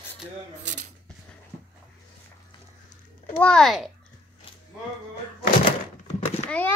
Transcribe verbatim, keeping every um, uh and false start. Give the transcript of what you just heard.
Get out of my room. What? Move, move, move. I